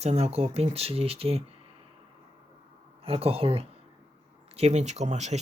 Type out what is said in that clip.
Cena około 5,30. Alkohol 9,6.